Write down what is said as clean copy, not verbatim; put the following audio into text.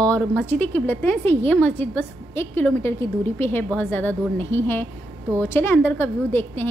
और मस्जिद क़िबलतैन से ये मस्जिद बस 1 किलोमीटर की दूरी पे है, बहुत ज़्यादा दूर नहीं है। तो चले अंदर का व्यू देखते हैं।